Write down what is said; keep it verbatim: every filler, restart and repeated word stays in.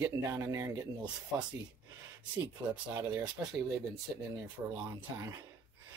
Getting down in there and getting those fussy C-clips out of there, especially if they've been sitting in there for a long time.